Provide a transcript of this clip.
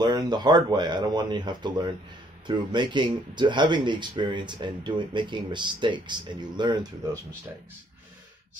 Learn the hard way. I don't want you to have to learn through having the experience and making mistakes, and you learn through those mistakes.